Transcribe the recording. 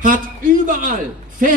Hat überall.